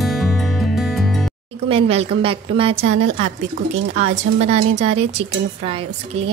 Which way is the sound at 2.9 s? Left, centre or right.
Right.